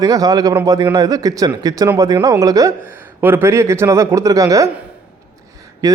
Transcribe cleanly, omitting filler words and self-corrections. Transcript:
ஹாலுக்கு அப்புறம் பார்த்தீங்கன்னா இது கிச்சன். கிச்சனும் பார்த்தீங்கன்னா உங்களுக்கு ஒரு பெரிய கிச்சனை தான் கொடுத்துருக்காங்க. இது.